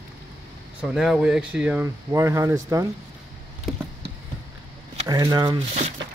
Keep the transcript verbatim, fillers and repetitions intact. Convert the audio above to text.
So now we actually um, wiring harness done, and um,